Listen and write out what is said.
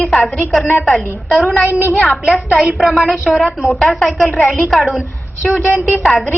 साजरी करण्यात आली. तरुणाईंनीही आपल्या स्टाईलप्रमाणे शहरात मोटारसायकल रॅली काढून शिवजयंती साजरी.